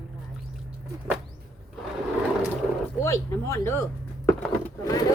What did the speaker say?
โอ้ย น้ำฮ้อนเด้อ เข้ามาเด้